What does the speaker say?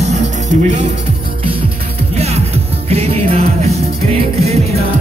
Here we go. Yeah. Criminal, criminal.